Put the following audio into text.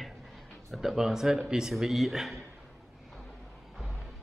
Letak barang saya nak pergi 7E.